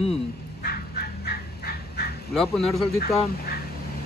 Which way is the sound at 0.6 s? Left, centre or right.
Left.